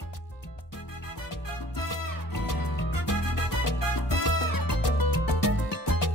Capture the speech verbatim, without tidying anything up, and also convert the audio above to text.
(no speech)